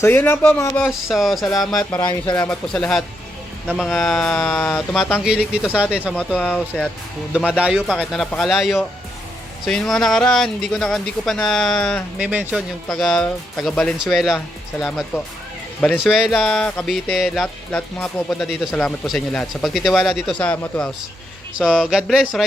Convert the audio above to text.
So yun lang po mga boss. So salamat, maraming salamat po sa lahat ng mga tumatangkilik dito sa atin sa Motohouse at dumadayo pa kahit na napakalayo. So yung mga nakaraan, hindi ko pa na may mention yung taga Valenzuela. Salamat po. Valenzuela, Cavite, lahat mga pumupunta dito, salamat po sa inyo lahat sa pagtitiwala dito sa Motohouse. So God bless.